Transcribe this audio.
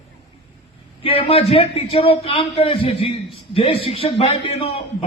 કે એમાં જે ટીચરો કામ કરે છે, જે શિક્ષક ભાઈ બહેનો.